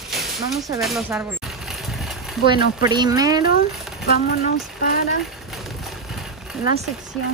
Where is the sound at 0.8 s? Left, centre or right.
Centre.